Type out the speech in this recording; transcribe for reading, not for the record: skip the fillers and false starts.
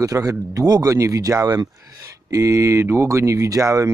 Trochę długo nie widziałem i długo nie widziałem.